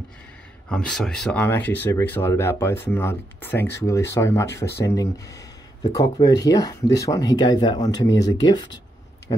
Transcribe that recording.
I'm actually super excited about both of them. And I thanks Willie so much for sending the Cockbird here. This one, he gave that one to me as a gift. And